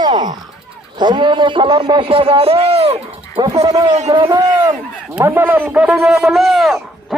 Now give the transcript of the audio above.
సయ్యూని కలాం బాషా గారు, పెసరబాయి గ్రామం, మండలం గడివేముల.